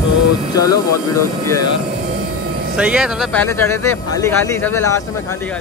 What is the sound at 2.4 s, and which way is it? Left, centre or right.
Vehicle, right.